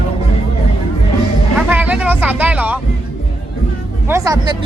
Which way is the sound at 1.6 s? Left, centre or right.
Centre.